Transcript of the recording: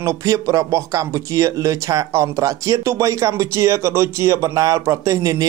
នុភាពរបស់កម្ពុជាលើឆាកអន្តរជាតិ ទោះបីកម្ពុជាក៏ដូចជាបណ្ដាប្រទេសនានា។